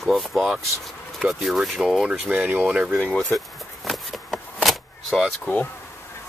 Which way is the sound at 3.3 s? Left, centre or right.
Centre.